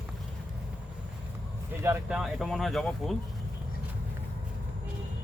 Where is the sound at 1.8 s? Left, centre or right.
Centre.